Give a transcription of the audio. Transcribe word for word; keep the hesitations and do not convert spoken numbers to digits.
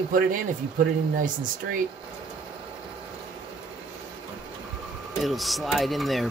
You put it in, if you put it in nice and straight, it'll slide in there.